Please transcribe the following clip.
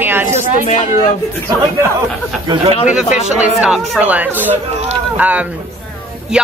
And it's just a matter of we've officially stopped for lunch.